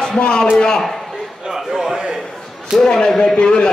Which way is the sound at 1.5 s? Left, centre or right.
Centre.